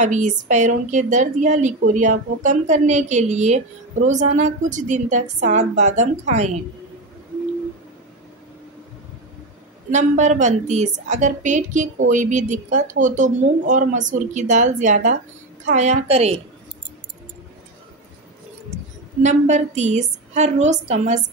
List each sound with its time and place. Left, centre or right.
0.0 s a woman's voice: right
9.8 s a woman's voice: right
19.2 s a woman's voice: right